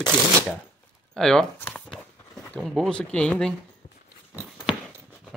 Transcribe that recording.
Aqui ainda, cara. Aí, ó. Tem um bolso aqui ainda, hein?